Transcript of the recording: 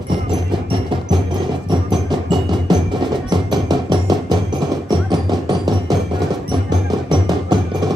(no speech)